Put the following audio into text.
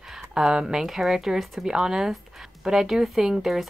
main characters, to be honest. But I do think there's